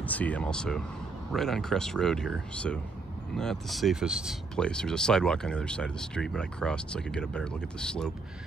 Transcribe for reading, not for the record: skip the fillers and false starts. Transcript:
See, I'm also right on Crest Road here, so not the safest place. There's a sidewalk on the other side of the street, but I crossed so I could get a better look at the slope.